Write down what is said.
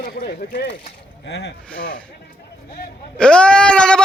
এ।